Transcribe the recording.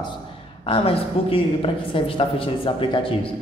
Ah, mas por que, para que serve estar fechando esses aplicativos?